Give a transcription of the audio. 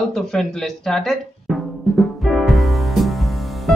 तो friends, let's started.